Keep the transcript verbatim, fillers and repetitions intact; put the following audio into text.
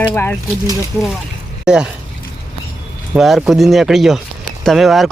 વાર કૂદી જતું રહેવાનું. વાયર કૂદીને નીકળી ગયો. તમે વાયર.